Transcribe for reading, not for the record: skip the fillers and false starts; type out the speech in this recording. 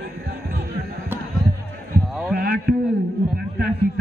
काटो उभरता।